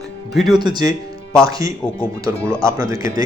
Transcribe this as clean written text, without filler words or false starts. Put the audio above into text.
ভিডিওতে যে পাখি ও কবুতরগুলো আপনাদেরকে।